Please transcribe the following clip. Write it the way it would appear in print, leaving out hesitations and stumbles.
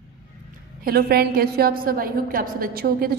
Hello friend, कैसे हो आप सब? I hope कि आप सब अच्छे होंगे। तो।